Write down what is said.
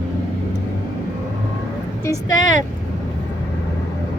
Sister.